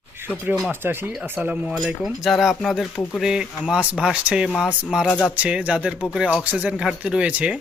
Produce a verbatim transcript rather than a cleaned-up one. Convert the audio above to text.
সুপ্রিয় মাছ চাষি, আসসালামু আলাইকুম। যারা আপনাদের পুকুরে মাছ ভাসছে, মাছ মারা যাচ্ছে, যাদের পুকুরে অক্সিজেন ঘাটতি রয়েছে।